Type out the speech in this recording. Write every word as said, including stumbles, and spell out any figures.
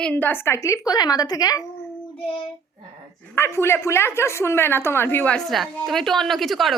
In the sky. Clip কোথায় মাথা থেকে? আর ফুলে ফুলে আর কেউ শুনবে না তোমার ভিউয়ার্সরা, তুমি একটু অন্য কিছু করো।